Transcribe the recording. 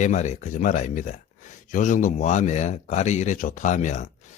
제 말이 거짓말 아닙니다. 요 정도 모함에 갈이 이래 좋다 하면.